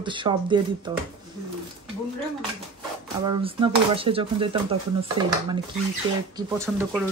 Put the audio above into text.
সব দিয়ে দিত। আবার হুসনাপুর বাসায় যখন যেতাম তখনও সেম, মানে কি কে কি পছন্দ করে।